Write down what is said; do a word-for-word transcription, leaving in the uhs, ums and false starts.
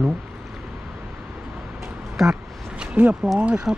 รู้ กัด เรียบร้อยครับ